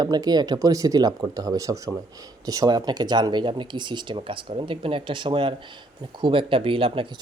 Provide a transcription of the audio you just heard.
আপনাকে একটা পরিস্থিতি লাভ করতে হবে সবসময়, যে সবাই আপনাকে জানবে যে আপনি কী সিস্টেমে কাজ করেন। দেখবেন একটা সময় আর মানে খুব একটা বিল আপনাকে।